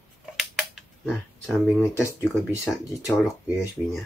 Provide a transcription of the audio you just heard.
Nah, sambil ngecas juga bisa dicolok USB-nya.